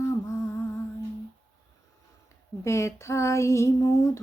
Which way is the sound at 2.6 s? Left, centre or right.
Centre.